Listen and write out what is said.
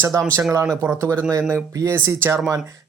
വിശദാംശങ്ങളാണ് പുറത്തുവരുന്നതെന്ന് PAC chairman.